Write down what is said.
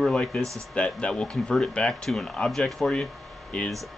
Like this that will convert it back to an object for you is